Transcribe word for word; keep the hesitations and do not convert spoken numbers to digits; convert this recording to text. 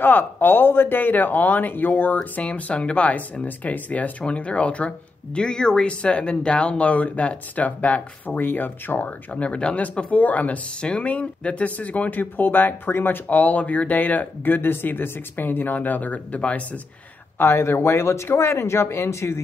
Up all the data on your Samsung device, in this case the S twenty-three Ultra, do your reset and then download that stuff back free of charge. I've never done this before. I'm assuming that this is going to pull back pretty much all of your data. Good to see this expanding onto other devices. Either way, let's go ahead and jump into the